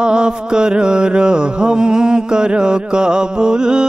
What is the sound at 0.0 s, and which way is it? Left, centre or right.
Mantra, right.